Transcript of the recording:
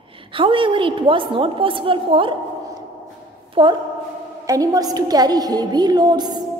However, it was not possible for animals to carry heavy loads.